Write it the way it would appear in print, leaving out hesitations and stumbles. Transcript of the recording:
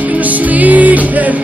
In the sleet and